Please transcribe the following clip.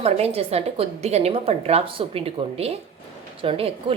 మనం ఏం చేస్తామంటే కొద్దిగా నిమ్మపండు డ్రాప్స్ పిండుకోండి. చూడండి, ఎక్కువ.